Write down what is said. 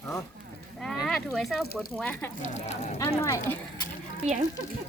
สาธุให้เศร้าปวดหัว เอาหน่อย เปียง